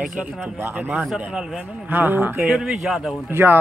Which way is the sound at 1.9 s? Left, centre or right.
Right.